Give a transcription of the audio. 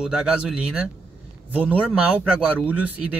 Da gasolina. Vou normal pra Guarulhos e